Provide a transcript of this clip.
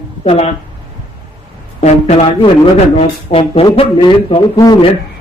สลาก ออกสลากอยู่หั่นว่าซั่น ออกสองคนเนี่ย เห็นสองคู่เนี่ย